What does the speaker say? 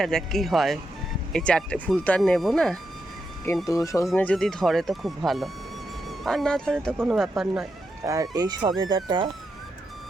যাক কি হয়। এই চারটে ফুল তো আর নেবো না, কিন্তু সজনে যদি ধরে তো খুব ভালো, আর না ধরে তো কোনো ব্যাপার নয়। আর এই সবেদাটা।